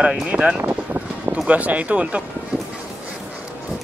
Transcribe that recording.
Ini dan tugasnya itu untuk.